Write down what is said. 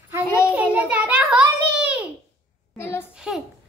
हम लोग खेलने जा रहे हैं होली। चलो।